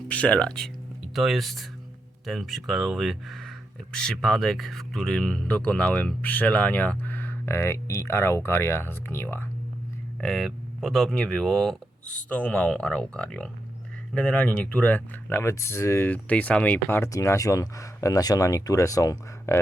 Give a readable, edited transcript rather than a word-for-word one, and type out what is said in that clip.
Przelać. I to jest ten przykładowy przypadek, w którym dokonałem przelania i araukaria zgniła. Podobnie było z tą małą araukarią. Generalnie niektóre, nawet z tej samej partii nasiona niektóre są